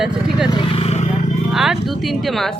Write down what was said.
আছে, ঠিক আছে। আর দু তিনটে মাস।